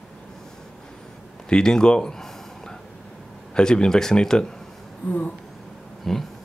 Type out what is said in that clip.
He didn't go out. Has he been vaccinated? No.